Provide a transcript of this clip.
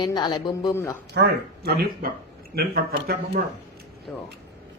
น้นอะไรบึ้มๆเหรอ ใช่ตอนนี้แบบเน้นความแซ่บมาก ดู